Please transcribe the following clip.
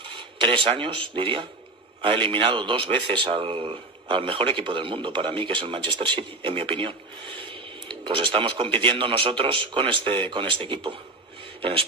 3 años, diría, ha eliminado dos veces al mejor equipo del mundo para mí, que es el Manchester City, en mi opinión. Pues estamos compitiendo nosotros con este equipo. En